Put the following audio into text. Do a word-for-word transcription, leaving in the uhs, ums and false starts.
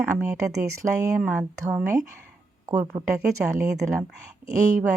আমি একটা দেশলাইয়ের মাধ্যমে কর্পূরটাকে জ্বালিয়ে দিলাম। এইবার।